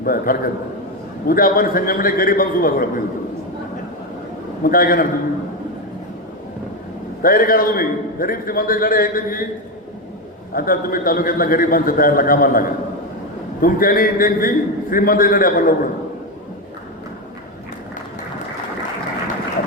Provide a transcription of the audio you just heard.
बरं, हरकत नाही. उद्या आपण संगमनेर गरीब माणूस उभा करू आपण. मग काय करणार तुम्ही? तयारी करा तुम्ही. गरीब श्रीमंताची लढाई आहे त्यांची. आता तुम्ही तालुक्यातला गरीब माणसं तयारला कामाला लागा. तुमची आणि त्यांची श्रीमंताची लढाई आपण लवकर.